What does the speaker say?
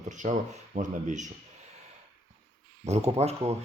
торчало, можна більшу. В рукопашку.